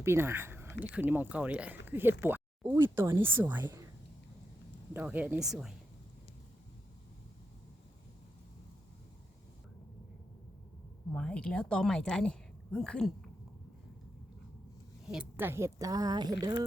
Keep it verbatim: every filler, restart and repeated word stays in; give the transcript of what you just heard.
ปีหน้านี่ขึ้นในหมองเก่าเลยคือเห็ดปวกอุ้ยตัวนี้สวย ดอกเห็ดนี้สวย มาอีกแล้วตอใหม่จ้านี่เพิ่งขึ้น เห็ดจ้าเห็ดจ้าเห็ดเด้อ